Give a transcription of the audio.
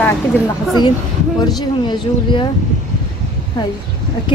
أكيد ملاحظين، ورجيهم يا جوليا. هاي أكيد.